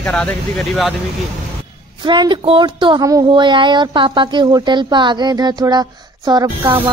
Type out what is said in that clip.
करा दे किसी गरीब आदमी की। फ्रेंड कोर्ट तो हम हो आए और पापा के होटल पर आ गए। इधर थोड़ा सौरभ का।